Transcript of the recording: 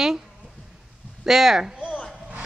There.